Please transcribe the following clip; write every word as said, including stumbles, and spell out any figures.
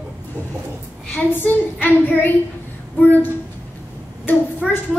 Henson and Perry were the first ones.